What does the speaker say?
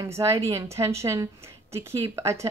Anxiety and tension, to keep